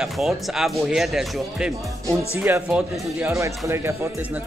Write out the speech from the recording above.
Erfahrt auch, woher der Schuh kommt. Und sie erfahrt es und die Arbeitskollegen erfahrt es.